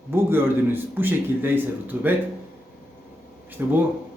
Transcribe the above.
Bu gördüğünüz bu şekildeyse rutubet, işte bu.